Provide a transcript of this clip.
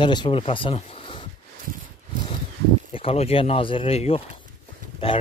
Respublikasının Ekologiya Nazirliyi yox,